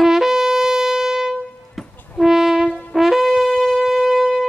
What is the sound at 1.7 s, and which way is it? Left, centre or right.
Music, centre.